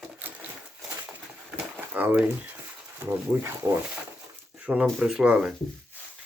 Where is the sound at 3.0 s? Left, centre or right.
Right.